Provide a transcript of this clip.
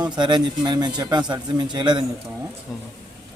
సరే అని చెప్పి మేము చెప్పాము సార్, మేము చేయలేదని చెప్పాము.